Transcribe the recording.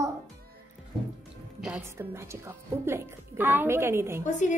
That's the magic of Bublik. You cannot make anything.